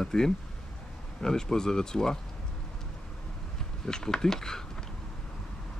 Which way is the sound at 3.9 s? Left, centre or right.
Centre.